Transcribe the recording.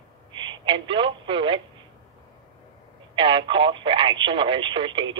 And Bill Fruet calls for action, or his first AD.